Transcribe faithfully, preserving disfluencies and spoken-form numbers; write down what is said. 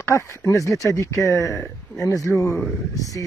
قف نزلت هذيك، نزلوا السيد.